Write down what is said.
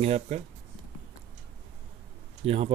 है आपका। यहाँ पर।